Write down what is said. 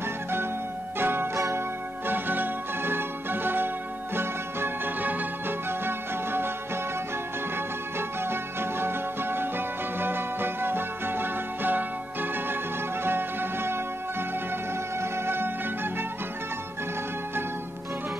(no speech)